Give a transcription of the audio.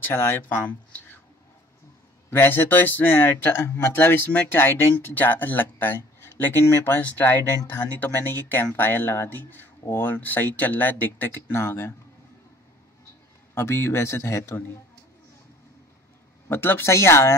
अच्छा रहा है फार्म। वैसे तो इसमें मतलब इसमें ट्राइडेंट लगता है, लेकिन मेरे पास ट्राइडेंट था नहीं तो मैंने ये कैंप फायर लगा दी और सही चल रहा है। देखते कितना आ गया अभी, वैसे तो है तो नहीं, मतलब सही आ रहा है।